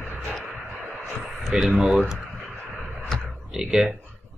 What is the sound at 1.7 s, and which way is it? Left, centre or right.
Speech, centre.